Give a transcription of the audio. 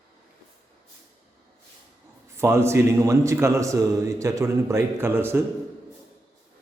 Fall ceiling మంచి colours ఇచ్చారు చూడండి, బ్రైట్ కలర్స్.